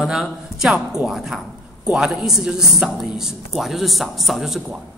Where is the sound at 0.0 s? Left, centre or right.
Centre.